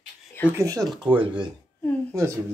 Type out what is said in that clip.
ولكن ماشي هاد القوالب هادي. ماشي.